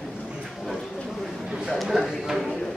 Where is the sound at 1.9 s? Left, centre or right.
Centre.